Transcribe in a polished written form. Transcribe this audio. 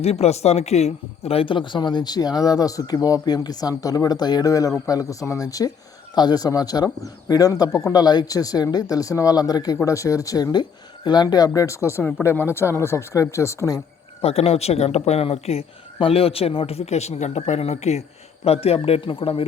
ఇది ప్రస్తుతానికి రైతులకు సంబంధించి అన్నదాత సుఖీభవ పిఎం కిసాన్ తొలి విడత 7,000 రూపాయలకు సంబంధించి తాజా సమాచారం. వీడియోని తప్పకుండా లైక్ చేసేయండి, తెలిసిన వాళ్ళందరికీ కూడా షేర్ చేయండి. ఇలాంటి అప్డేట్స్ కోసం ఇప్పుడే మన ఛానల్ సబ్స్క్రైబ్ చేసుకుని పక్కనే వచ్చే గంట పైన నొక్కి, మళ్ళీ వచ్చే నోటిఫికేషన్ గంట పైన నొక్కి ప్రతి అప్డేట్ను కూడా మీరు.